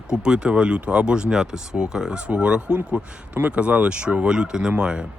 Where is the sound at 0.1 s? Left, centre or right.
Centre.